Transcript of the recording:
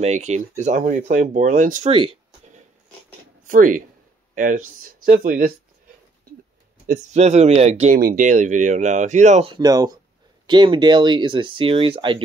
Making is I'm going to be playing Borderlands Free. Free. And it's simply this. It's definitely going to be a Gaming Daily video now. If you don't know, Gaming Daily is a series I do.